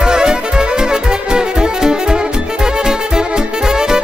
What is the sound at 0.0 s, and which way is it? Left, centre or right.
Music, centre.